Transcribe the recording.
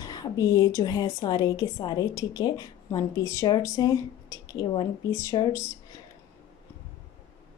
अभी ये जो है सारे के सारे, ठीक है, one piece shirts हैं, ठीक है, one piece shirts.